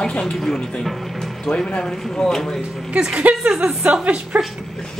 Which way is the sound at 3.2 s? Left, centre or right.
Right.